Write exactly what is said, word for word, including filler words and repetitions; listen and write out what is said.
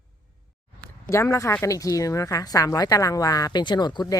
ย้ำราคากันอีกทีนึงนะคะ สามร้อย ตารางวา เป็นโฉนดคุดแดง